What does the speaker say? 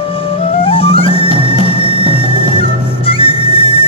(no speech)